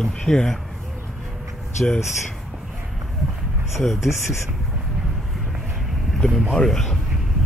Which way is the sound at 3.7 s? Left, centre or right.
Centre.